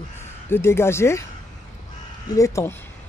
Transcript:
de dégager. Il est temps.